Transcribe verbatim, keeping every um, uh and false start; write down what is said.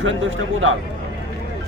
Dois tambor d'água.